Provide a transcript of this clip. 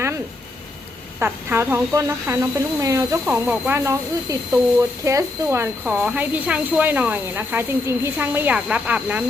ำตัดเท้าท้องก้นนะคะ น้องเป็นลูกแมวเจ้าของบอกว่าน้องอื้อติดตูดเคสด่วนขอให้พี่ช่างช่วยหน่อยนะคะ จริง ๆ พี่ช่างไม่อยากรับอาบน้ำ